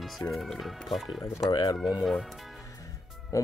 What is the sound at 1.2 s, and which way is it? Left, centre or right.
Speech, left.